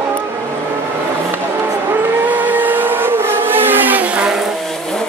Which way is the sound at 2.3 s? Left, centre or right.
Right.